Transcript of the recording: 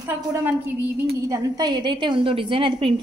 కూడా మనకి వీవింగ్ ఇదంతా ఏదైతే ఉందో డిజైన్ అది ప్రింట్.